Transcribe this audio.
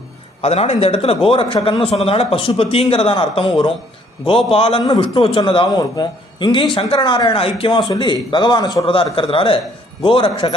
அதனால் இந்த இடத்துல கோரக்ஷகன்னு சொன்னதுனால பசுபதிங்கிறதான அர்த்தமும் வரும், கோபாலன்னு விஷ்ணுவை சொன்னதாகவும் இருக்கும். இங்கேயும் சங்கரநாராயண ஐக்கியமாக சொல்லி பகவானை சொல்கிறதா இருக்கிறதுனால கோரக்ஷக.